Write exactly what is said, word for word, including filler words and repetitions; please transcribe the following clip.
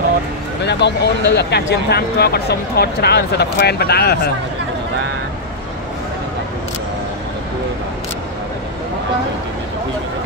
ថតពេលបងប្អូននៅអាកាសយានដ្ឋានផ្ទាល់គាត់សុំថតច្រើនសិតតែ fan បដាល់ ទទួល។